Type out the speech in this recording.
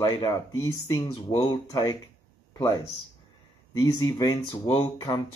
Laid out. These things will take place. These events will come.